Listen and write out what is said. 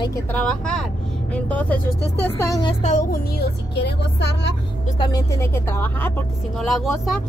Hay que trabajar. Entonces, si usted está en Estados Unidos y quiere gozarla, pues también tiene que trabajar, porque si no la goza,